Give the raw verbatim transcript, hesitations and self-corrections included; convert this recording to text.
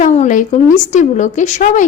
আসসালামু আলাইকুম, মিষ্টি ব্লকে সবাই।